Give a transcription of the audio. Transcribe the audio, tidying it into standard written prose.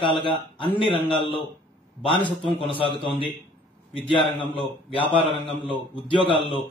రకాలుగా అన్ని రంగాల్లో బానిసత్వం కొనసాగుతోంది. విద్యారంగంలో, వ్యాపార రంగంలో, ఉద్యోగాల్లో.